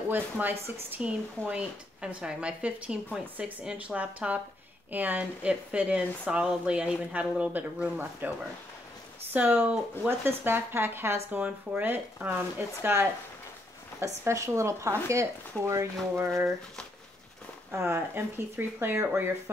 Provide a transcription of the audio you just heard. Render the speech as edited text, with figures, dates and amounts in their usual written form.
With my 15.6 inch laptop, and it fit in solidly. I even had a little bit of room left over. So what this backpack has going for it, it's got a special little pocket for your MP3 player or your phone.